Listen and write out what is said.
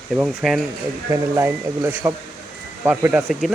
এবং ফ্যানের লাইন এগুলো সব পারফেক্ট আছে কিনা।